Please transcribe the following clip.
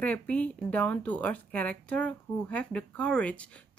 Creepy, down-to-earth character who have the courage.